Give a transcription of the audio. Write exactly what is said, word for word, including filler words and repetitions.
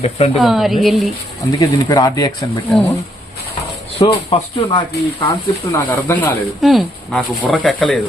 Different really. అందుకే దీని పేరు ఆర్డిఎక్స్ అని పెట్టాము. సో ఫస్ట్ నాకు ఈ కాన్సెప్ట్ నాకు అర్థం కాలేదు, నాకు బుర్రకు ఎక్కలేదు.